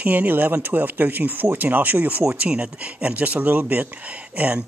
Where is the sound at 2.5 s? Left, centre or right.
Right.